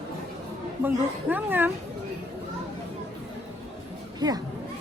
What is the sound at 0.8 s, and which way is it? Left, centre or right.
Speech, centre.